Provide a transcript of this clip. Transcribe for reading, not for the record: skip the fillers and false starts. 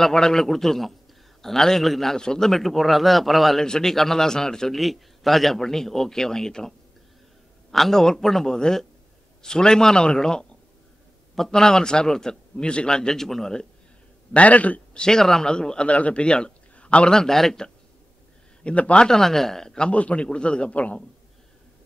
பாடல்களை கொடுத்துருந்தோம். அதனால் எங்களுக்கு நாங்கள் சொந்த மெட்டு போடுறாத பரவாயில்லன்னு சொல்லி கண்ணதாசன் சொல்லி தாஜா பண்ணி ஓகே வாங்கிட்டோம். அங்கே ஒர்க் பண்ணும்போது சுலைமான் அவர்களும் பத்மநாபன் சார் ஒருத்தர் மியூசிக்லாம் ஜட்ஜ் பண்ணுவார். டைரக்டர் சேகர் ராம்நாத் அந்த காலத்தில் பெரிய ஆள், அவர் தான் டைரக்டர். இந்த பாட்டை நாங்கள் கம்போஸ் பண்ணி கொடுத்ததுக்கப்புறம்.